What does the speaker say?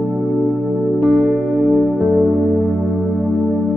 (no speech)